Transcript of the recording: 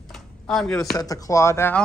I'm gonna set the claw down.